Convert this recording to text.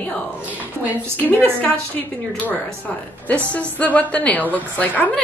Nail. Just give me the Scotch tape in your drawer. I saw it. This is what the nail looks like. I'm going